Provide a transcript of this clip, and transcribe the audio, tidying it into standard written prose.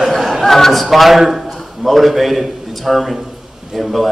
I'm inspired, motivated, determined, and blessed.